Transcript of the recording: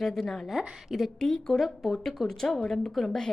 இருக்கிறதுனால இதை டீ கூட போட்டு குடித்தா உடம்புக்கு ரொம்ப.